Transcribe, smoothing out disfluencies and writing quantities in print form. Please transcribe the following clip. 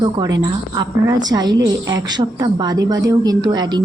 করে না। আপনারা চাইলে এক সপ্তাহ বাদে বাদেও কিন্তু।